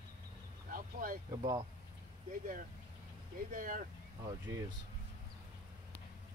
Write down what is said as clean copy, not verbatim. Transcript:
Now play. Good ball. Stay there. Stay there. Oh, geez.